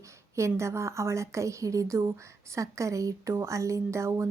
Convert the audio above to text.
ಎಂದವ ಅವಳ ಕೈ ಹಿಡಿದು ಸಕ್ಕರೆ ಇಟ್ಟು ಅಲ್ಲಿಂದ.